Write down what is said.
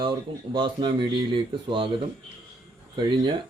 എല്ലാവർക്കും ഉപാസന മീഡിയയിലേക്ക് സ്വാഗതം. കഴിഞ്ഞ